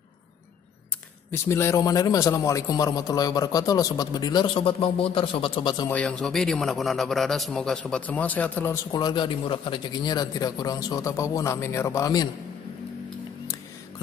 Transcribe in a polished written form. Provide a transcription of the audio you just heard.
Bismillahirrahmanirrahim. Assalamualaikum warahmatullahi wabarakatuh. Halo Sobat Bediler, Sobat Bang Bontar, sobat-sobat semua yang sobe dimanapun Anda berada. Semoga sobat semua sehat selalu, sekeluarga, dimurahkan rezekinya dan tidak kurang suatu apapun. Amin ya rabbal alamin.